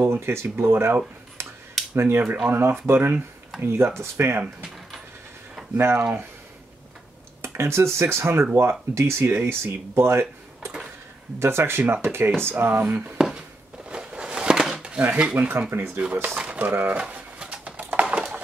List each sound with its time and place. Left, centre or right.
0.0 s speech: right
1.4 s a sound: right
2.0 s speech: right
2.2 s filing: right
2.5 s speech: right
5.8 s speech: right
7.4 s speech: right
13.8 s a sound: centre
15.0 s filing: right
15.3 s speech: right
16.0 s filing: right
16.3 s speech: right
17.4 s a sound: right